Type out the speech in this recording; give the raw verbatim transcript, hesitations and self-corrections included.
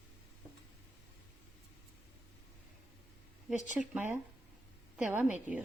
Ve çırpmaya devam ediyorum.